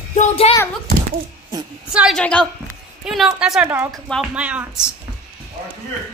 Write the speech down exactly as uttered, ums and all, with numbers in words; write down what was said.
Yo, Dad, look. Oh, sorry, Draco. You know, that's our dog. Well, my aunt's. All right, come here.